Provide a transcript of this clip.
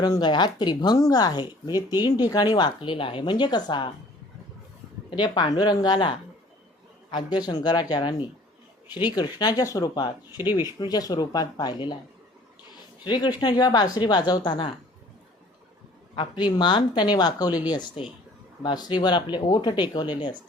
पांडुरंग आहे हा त्रिभंग आहे, म्हणजे तीन ठिकाणी वाकलेला आहे. म्हणजे कसा, तर या पांडुरंगाला आद्य शंकराचार्यांनी श्रीकृष्णाच्या स्वरूपात, श्री विष्णूच्या स्वरूपात पाहिलेला आहे. श्रीकृष्ण जेव्हा बासरी वाजवताना आपली मान त्याने वाकवलेली असते, बासरीवर आपले ओठ टेकवलेले असते.